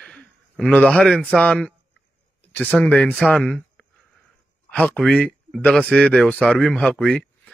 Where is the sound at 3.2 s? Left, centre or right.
Centre.